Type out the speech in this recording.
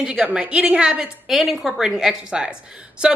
Changing up my eating habits and incorporating exercise. So